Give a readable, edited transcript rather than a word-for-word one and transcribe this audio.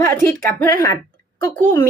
ระอาทิตย์กับพฤหัสก็คู่